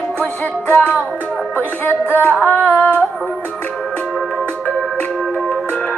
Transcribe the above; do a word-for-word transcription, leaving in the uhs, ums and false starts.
Push it down, push it down.